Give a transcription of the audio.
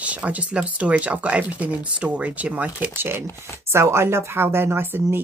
I just love storage. I've got everything in storage in my kitchen. So I love how they're nice and neat.